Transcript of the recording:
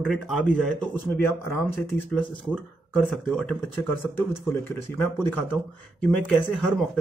आ भी जाए तो उसमें भी आप आराम से 30+ स्कोर कर सकते हो, अटेम्प्ट अच्छे कर सकते हो with full accuracy. मैं आपको दिखाता हूँ कि मैं कैसे हर मॉक।